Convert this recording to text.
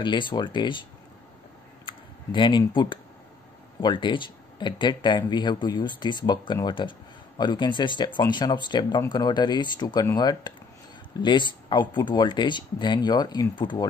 Less voltage than input voltage, at that time we have to use this buck converter. Or you can say function of step down converter is to convert less output voltage than your input voltage.